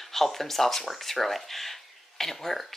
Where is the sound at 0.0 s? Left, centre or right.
Centre.